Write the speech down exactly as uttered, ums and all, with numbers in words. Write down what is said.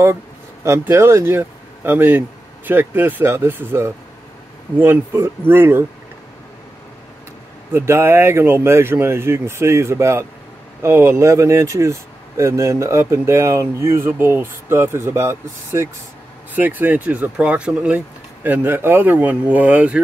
I'm telling you. I mean, check this out. This is a one foot ruler. The diagonal measurement, as you can see, is about, oh, eleven inches. And then the up and down usable stuff is about six, six inches approximately. And the other one was, here.